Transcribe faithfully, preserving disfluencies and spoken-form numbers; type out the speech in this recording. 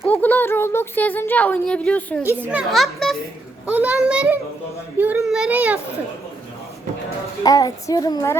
Google'a Roblox yazınca oynayabiliyorsunuz İsmi yine de. Atlas olanların yorumlara yazsın. Evet, yorumlara.